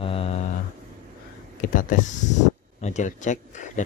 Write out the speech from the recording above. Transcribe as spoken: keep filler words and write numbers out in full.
Uh, kita tes nozzle check dan.